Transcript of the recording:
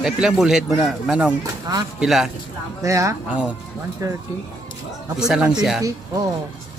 Kaya pilang bullhead mo na, Manong? Ha? Pila? Kaya? Oo. 130. Isa lang siya? Oo.